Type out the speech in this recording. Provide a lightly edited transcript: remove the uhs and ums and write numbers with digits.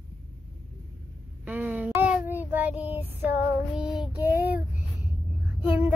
And hi everybody, so we gave him the